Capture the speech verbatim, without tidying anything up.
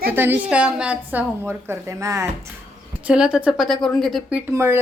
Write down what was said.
तर तनिष्का मॅथचा होमवर्क करते, मॅथ. चला तर चपात्या करून घेते, पीठ मळले.